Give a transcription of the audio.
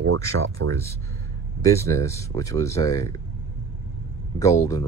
Workshop for his business, which was a gold and